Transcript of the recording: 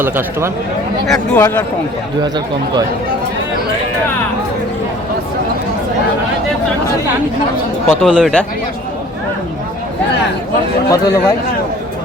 Customer? 1-2 হাজার কম। 2000 কম কয়। কত হলো এটা? কত হলো ভাই?